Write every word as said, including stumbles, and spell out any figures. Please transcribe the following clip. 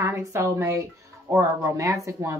Soulmate or a romantic one.